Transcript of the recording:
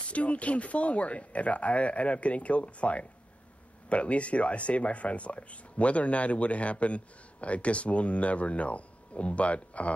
Student came forward. If I end up getting killed, fine. But at least, you know, I saved my friends' lives. Whether or not it would have happened, I guess we'll never know. But